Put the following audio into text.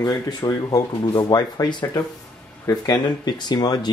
I'm going to show you how to do the Wi-Fi setup for Canon Pixma G